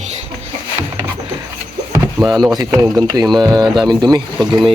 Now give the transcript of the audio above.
Maano kasi ito, yung ganito eh, madaming dumi. Pag may